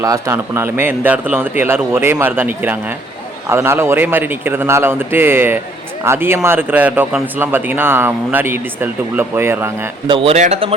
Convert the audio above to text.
லாஸ்ட்டாக அனுப்புனாலுமே இந்த இடத்துல வந்துட்டு எல்லோரும் ஒரே மாதிரி தான் நிற்கிறாங்க. அதனால் ஒரே மாதிரி நிற்கிறதுனால வந்துட்டு அதிகமாக இருக்கிற டோக்கன்ஸ்லாம் பார்த்தீங்கன்னா முன்னாடி இடிச்சு தள்ளிட்டு உள்ளே போயிடுறாங்க. இந்த ஒரு இடத்த மட்டும்.